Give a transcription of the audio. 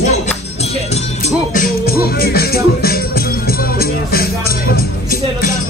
Comienza.